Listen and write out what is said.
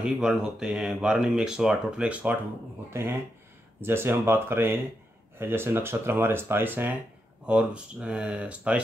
ही वर्ण होते हैं। वारणी में 108, टोटल 108 होते हैं। जैसे हम बात करें, जैसे नक्षत्र हमारे 27 हैं और 27।